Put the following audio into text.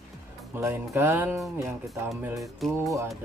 Melainkan yang kita ambil itu ada.